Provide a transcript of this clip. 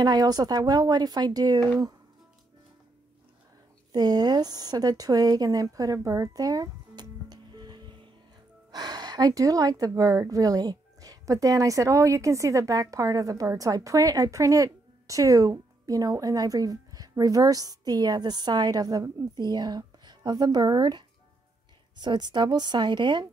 And I also thought, well, what if I do this, the twig, and then put a bird there? I do like the bird, really. But then I said, oh, you can see the back part of the bird. So I printed two, you know, and I reversed the side of the bird. So it's double-sided.